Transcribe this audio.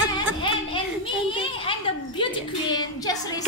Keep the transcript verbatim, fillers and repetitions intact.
And, and, and me, I'm the beauty queen, Jess.